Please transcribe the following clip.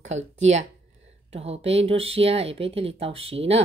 Khaws cia rau hauv peb nruab siab es peb thiaj li tau siv na.